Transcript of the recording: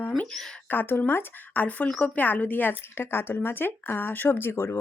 আমি কাতল মাছ আর ফুলকপি আলু দিয়ে আজকে একটা কাতল মাছের সবজি করব।